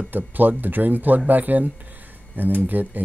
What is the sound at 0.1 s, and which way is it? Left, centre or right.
Speech, right.